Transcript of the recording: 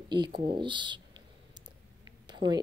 Equals 0.